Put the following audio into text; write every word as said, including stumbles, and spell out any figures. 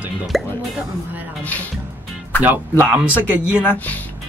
整到。有冇得唔係藍色㗎？有藍色嘅煙咧。